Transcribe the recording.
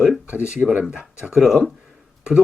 가지시기 바랍니다. 자, 그럼.